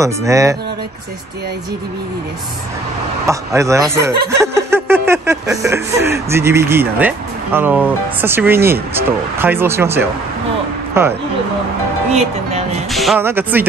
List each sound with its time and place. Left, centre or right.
0.0 s speech: centre
3.3 s speech: centre
4.4 s a sound: centre
8.9 s speech: centre
12.9 s speech: centre